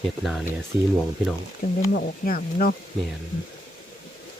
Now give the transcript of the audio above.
เห็ดนาแหล่สีม่วงพี่น้อง จึงได้มาออกยามเนาะ แม่น